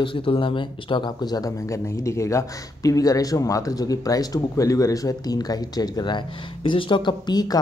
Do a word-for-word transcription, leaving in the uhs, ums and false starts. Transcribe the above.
उसकी तुलना में स्टॉक आपको ज़्यादा महंगा नहीं दिखेगा। पीबी का रेशो मात्र, जो कि price to book value का रेशो है, तीन का ही ट्रेड कर रहा है। इस स्टॉक का पी का।